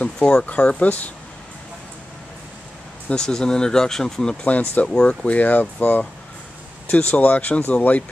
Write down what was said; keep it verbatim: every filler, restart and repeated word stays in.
Symphoricarpos. This is an introduction from the Plants That Work. We have uh, two selections, the light